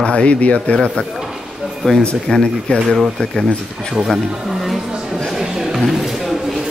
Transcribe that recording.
बढ़ा ही दिया 13 तक, तो इनसे कहने की क्या ज़रूरत है, कहने से तो कुछ होगा नहीं।